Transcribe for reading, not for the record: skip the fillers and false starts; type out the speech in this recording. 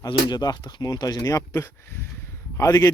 Az önce de taktık, montajını yaptık. Hadi.